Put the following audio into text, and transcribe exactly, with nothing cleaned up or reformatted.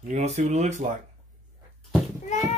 You're gonna see what it looks like.